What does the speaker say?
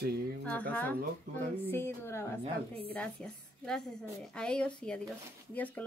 Sí, una casa block dura. Sí, dura bastante. Gracias. Gracias a ellos y a Dios. Dios que